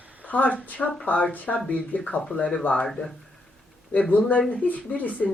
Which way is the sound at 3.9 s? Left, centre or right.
Left.